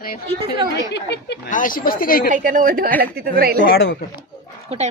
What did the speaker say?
इथंच राहू दे. हा, अशी बसते का इकडे? का नवरदेव आला तिथंच राहील. तो आडवं कर. कुठे?